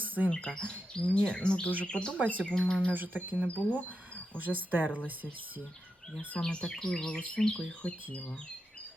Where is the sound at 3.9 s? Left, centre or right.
Right.